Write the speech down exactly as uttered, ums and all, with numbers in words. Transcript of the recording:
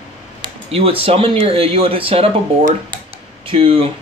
You would summon your, uh, you would set up a board to.